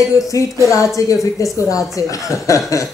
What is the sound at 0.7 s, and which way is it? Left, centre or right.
Speech, left.